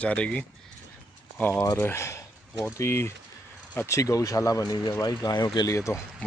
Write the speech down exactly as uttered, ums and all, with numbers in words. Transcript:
बेचारे की। और बहुत ही अच्छी गौशाला बनी हुई है भाई गायों के लिए तो।